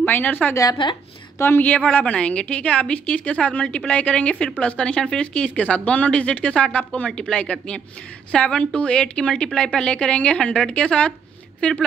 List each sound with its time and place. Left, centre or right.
0.2 s a woman's voice: left
1.6 s a woman's voice: left